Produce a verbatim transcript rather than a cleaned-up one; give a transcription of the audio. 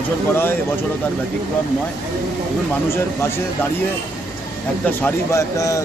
বছর করা হয়, এবছরও তার ব্যতিক্রম নয়। দেখুন, মানুষের পাশে দাঁড়িয়ে একটা শাড়ি বা একটা।